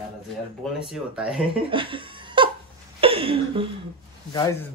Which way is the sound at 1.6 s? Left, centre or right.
Centre.